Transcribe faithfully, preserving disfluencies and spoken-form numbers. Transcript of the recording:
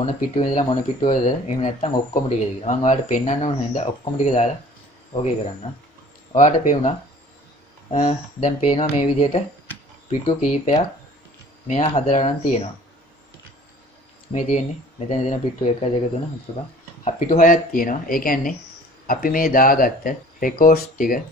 මොන පිටුවේ ඉඳලා මොන පිටුවද, එහෙම නැත්නම් ඔක්කොම ටිකද කියලා. මම ඔයාලට පෙන්වන්න ඕන හින්දා ඔක්කොම ටික දාලා ඕකේ කරන්න. ඔයාලට පේුණා. දැන් පේනවා මේ විදිහට පිටු කීපයක් මෙයා හදලා නම් තියෙනවා. මේ තියෙන්නේ මෙතන තියෙන පිටු එක දෙක තුන හතර පහ පිටු හයක් තියෙනවා. ඒ කියන්නේ අපි මේ දාගත්ත රෙකෝඩ්ස් ටික.